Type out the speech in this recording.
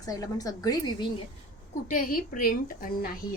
साईडला पण सगळी विविंग आहे, कुठेही प्रिंट नाही.